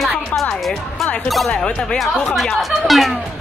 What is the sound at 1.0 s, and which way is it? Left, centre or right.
Speech, centre.